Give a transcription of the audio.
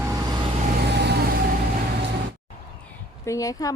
เป็นไงคะ